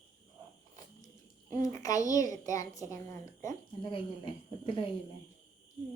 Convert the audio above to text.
എനിക്ക് കൈ എടുത്ത് കാണിച്ചിരുന്നു നമുക്ക്. നല്ല കൈയല്ലേ? വൃത്തിയുള്ള കൈയല്ലേ?